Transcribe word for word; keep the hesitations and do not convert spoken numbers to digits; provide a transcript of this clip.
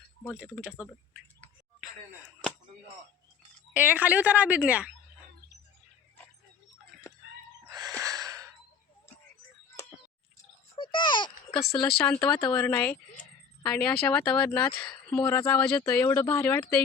बोलते तुमच्यासोबत. ए, खाली उतर अभिज्ञा. कसलं शांत वातावरण आहे आणि अशा वातावरणात मोराचा आवाज येतोय, एवढं भारी वाटतंय.